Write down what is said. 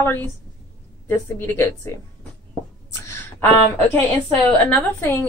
Calories, this would be the go-to. Okay, and so another thing